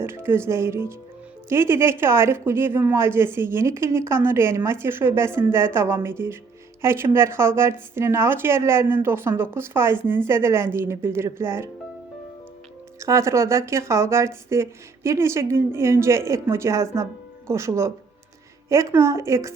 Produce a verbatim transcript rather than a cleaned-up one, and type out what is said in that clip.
Gözləyirik. Qeyd edək ki, Arif Quliyevin müalicəsi Yeni Klinikanın reanimasiya şöbəsində davam edir. Həkimlər xalq artistinin ağciyərlərinin doxsan doqquz faizinin zədələndiyini bildiriblər. Xatırladaq ki, xalq artisti bir neçə gün öncə EKMO cihazına qoşulub. EKMO.